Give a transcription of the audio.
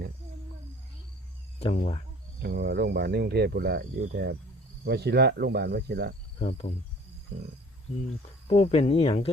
จังหวะ จังหวะโรงพยาบาลในกรุงเทพฯ พุ้นละ อยู่แถบวชิระ โรงพยาบาลวชิระ ครับผม ปู่เป็นอีหยังคือ